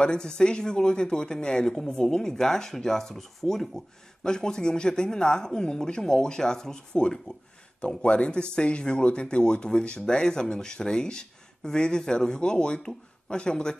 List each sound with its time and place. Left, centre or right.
0.0 s speech: centre